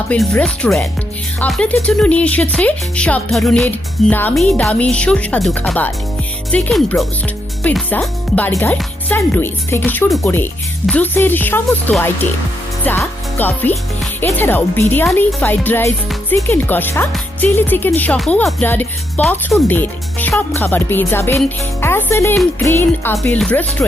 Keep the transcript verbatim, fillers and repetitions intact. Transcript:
Apple restaurant আপনাদের জন্য নিয়ে এসেছে সব ধরনের নামি দামি সুস্বাদু খাবার। Chicken broast, pizza, burger, sandwich থেকে শুরু করে জুসের সমস্ত আইটেম, চা, কফি, এছাড়াও বিরিয়ানি, fried rice, chicken কষা, চিলি চিকেন সহ আপনার পছন্দের সব খাবার পেয়ে যাবেন S N M green apple restaurant.